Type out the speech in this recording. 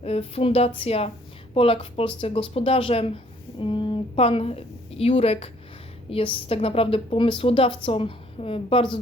Fundacja Polak w Polsce gospodarzem. Pan Jurek jest tak naprawdę pomysłodawcą. Bardzo